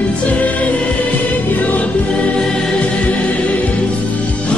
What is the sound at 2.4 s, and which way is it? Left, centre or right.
Music, centre.